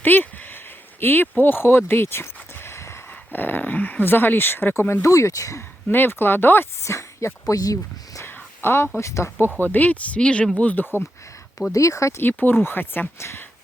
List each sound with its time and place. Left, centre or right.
0.0 s a sound: left
3.3 s speech: left
5.0 s speech: left
5.9 s speech: left
6.8 s speech: left
8.2 s a sound: left
9.0 s speech: left
9.6 s speech: left
11.7 s speech: left
12.2 s speech: left